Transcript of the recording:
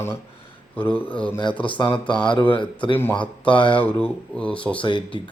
ഒരു നേതൃസ്ഥാനത്ത് ആര് ഇത്രയും മഹത്തായ ഒരു സൊസൈറ്റിക്ക്.